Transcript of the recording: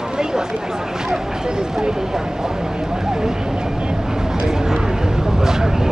呢個先係。即係你。